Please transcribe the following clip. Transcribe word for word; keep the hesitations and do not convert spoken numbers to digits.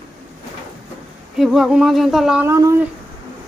ହେ ବୁଆକୁ ମା, ଯେନ୍ତା ଲାଲ ଯେ।